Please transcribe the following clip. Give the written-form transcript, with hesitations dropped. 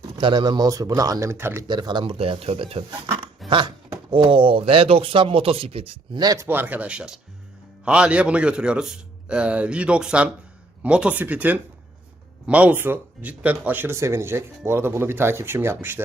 Bir tane hemen mouse. Buna annemin terlikleri falan burada ya. Tövbe tövbe. Heh. O V90 Motospeed. Net bu arkadaşlar. Haliye bunu götürüyoruz. V90 Motospeed'in mouse'u cidden aşırı sevinecek. Bu arada bunu bir takipçim yapmıştı.